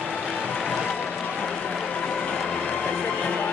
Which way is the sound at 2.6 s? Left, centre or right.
Left.